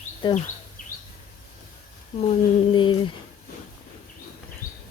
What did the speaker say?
তো মন্দির।